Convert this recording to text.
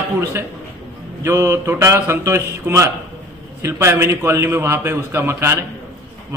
से जो तोटा संतोष कुमार शिल्पा एवेन्यू कॉलोनी में वहाँ पे उसका मकान है।